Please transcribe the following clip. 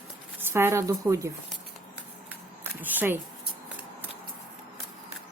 Сфера доходів. Грошей.